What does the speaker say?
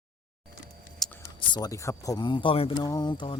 สวัสดีครับผมพ่อแม่พี่น้องตอน